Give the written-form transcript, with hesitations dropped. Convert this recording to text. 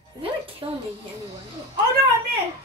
You're gonna kill me anyway. Oh no, I missed!